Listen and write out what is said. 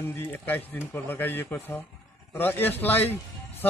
21 दिनको लगाइएको छ र यसलाई।